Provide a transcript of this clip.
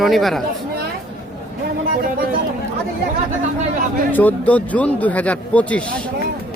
শনিবার আজ 14 জুন 2025।